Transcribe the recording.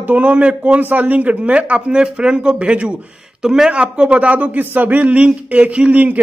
दोनों में कौन सा लिंक मैं अपने फ्रेंड को भेजूं? तो मैं आपको बता दूं कि सभी लिंक एक ही लिंक है।